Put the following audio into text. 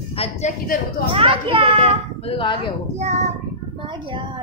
अच्छा किधर? वो तो आपके बाजू में बैठा है, मतलब आ गया वो। आ गया।